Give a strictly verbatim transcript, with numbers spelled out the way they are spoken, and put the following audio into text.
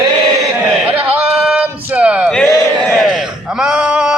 अरे हम सब अमर.